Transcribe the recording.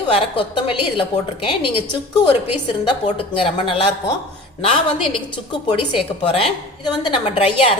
வர கொத்தமல்லி இதில் போட்டிருக்கேன். நீங்கள் சுக்கு ஒரு பீஸ் இருந்தால் போட்டுக்குங்க, ரொம்ப நல்லாயிருக்கும். நான் வந்து இன்றைக்கி சுக்கு பொடி சேர்க்க போகிறேன். இதை வந்து நம்ம ட்ரையாக